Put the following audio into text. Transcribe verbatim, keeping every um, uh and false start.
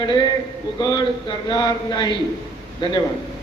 उघड करणार नाही. धन्यवाद.